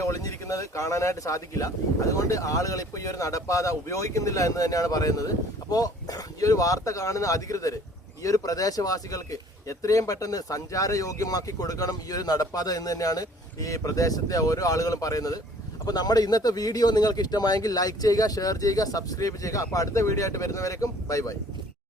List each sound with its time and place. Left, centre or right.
0.0 s speech: left